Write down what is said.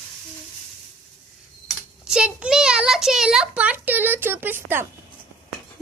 చట్నీ ఎలా చేయాలో పార్ట్ 2లో చూపిస్తాం.